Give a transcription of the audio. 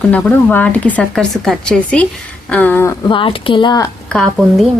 ఉన్నప్పుడు వాటికి suckers cut చేసి వాటికి ఎలా కాపు ఉంది.